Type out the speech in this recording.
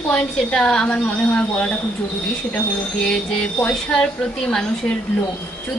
Point যেটা আমার মনে হয় বলাটা খুব জরুরি, সেটা হলো গিয়ে যে পয়সার প্রতি মানুষের লোভ। যদি